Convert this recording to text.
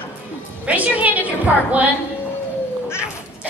Raise your hand if you're part one.